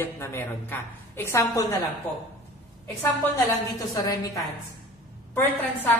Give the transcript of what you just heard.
Na meron ka. Example na lang po. Example na lang dito sa remittance, per transaction.